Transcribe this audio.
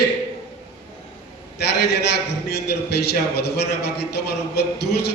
ત્યારે જ એના ઘરની અંદર પૈસા વધવાના, બાકી તમારું બધું જ.